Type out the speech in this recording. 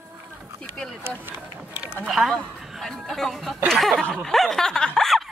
Sipil itu. Hah?